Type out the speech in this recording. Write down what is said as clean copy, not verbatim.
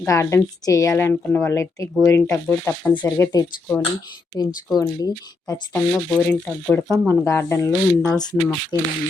Gardens చేయాలనుకున్న వాళ్ళైతే గోరింటాకు కూడా తప్పనిసరిగా తెచ్చుకొని పెంచుకోండి. ఖచ్చితంగా గోరింటాకు కూడా మన గార్డెన్లో ఉండాల్సిన మొక్కేనండి.